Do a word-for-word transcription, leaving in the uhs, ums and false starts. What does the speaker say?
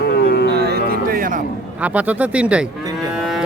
না, এই তিনটেই আনাম। আপাতত তিনটাই। তিনটে।